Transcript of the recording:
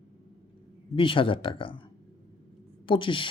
20,000 টাকা, 25।